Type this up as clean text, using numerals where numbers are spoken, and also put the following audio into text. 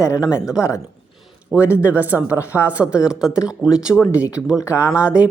തരണമെന്ന് പറഞ്ഞു. ഒരു ദിവസം പ്രഭാസ തീർത്ഥത്തിൽ കുളിച്ചുകൊണ്ടിരിക്കുമ്പോൾ കാണാതെ